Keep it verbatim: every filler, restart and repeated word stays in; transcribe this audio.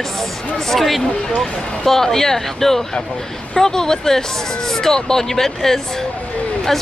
Screen, but yeah, no. Problem with this Scott monument is, as